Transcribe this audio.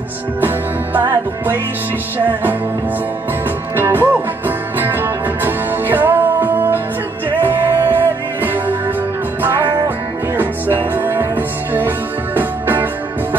By the way she shines. Woo! Come to Daddy on Inside Straight.